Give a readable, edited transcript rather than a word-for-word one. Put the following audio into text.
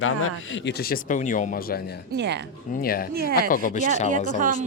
Tak. I czy się spełniło marzenie? Nie. Nie. Nie. A kogo byś chciała? Ja kochałam.